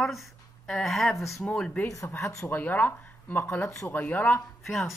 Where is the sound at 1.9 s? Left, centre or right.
Left.